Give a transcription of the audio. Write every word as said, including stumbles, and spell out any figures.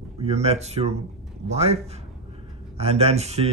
You met your wife, and then she.